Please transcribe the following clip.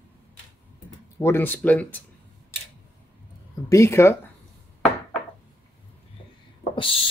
Wooden splint, a beaker, a